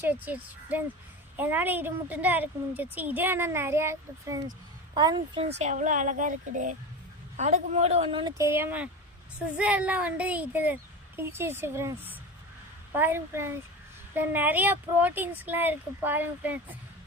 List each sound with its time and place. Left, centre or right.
0.0 s a woman's voice: centre